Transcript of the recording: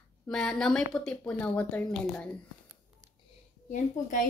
Na may puti po na watermelon. Yan po guys.